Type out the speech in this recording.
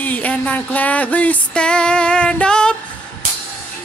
And I gladly stand up.